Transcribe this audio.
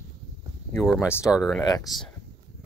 You were my starter in X.